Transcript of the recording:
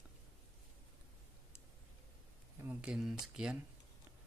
Ya, mungkin sekian.